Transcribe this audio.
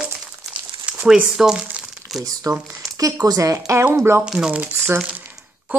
Questo che cos'è? È un block notes.